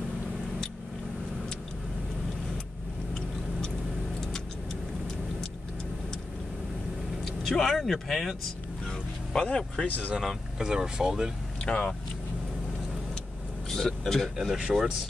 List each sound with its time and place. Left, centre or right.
7.2 s speech: centre
9.3 s speech: centre
9.8 s speech: left
10.6 s speech: centre
11.7 s speech: left
13.7 s speech: centre
14.7 s speech: centre